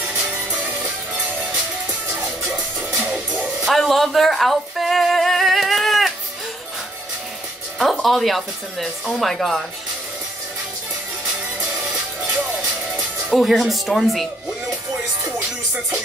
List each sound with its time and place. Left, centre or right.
0.5 s music: right
3.6 s a sound: centre
7.8 s speech: centre
12.9 s speech: centre
15.3 s music: right